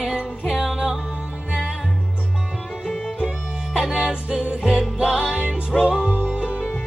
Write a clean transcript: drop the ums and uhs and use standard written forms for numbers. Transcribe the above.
Count on that. And as the headlines roll.